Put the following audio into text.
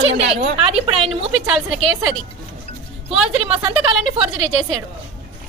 అది ఇప్పుడు ఆయన మూపించాల్సిన కేసు. అది ఫోర్జరీ, మా సంతకాలన్నీ ఫోర్జరీ చేశాడు.